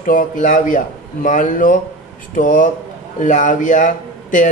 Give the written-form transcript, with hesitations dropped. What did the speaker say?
Stock લાવ્યા, માલનો stock લાવ્યા.